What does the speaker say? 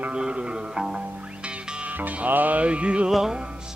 Are you lonesome?